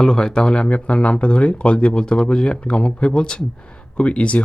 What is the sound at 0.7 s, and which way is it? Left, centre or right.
Speech, left.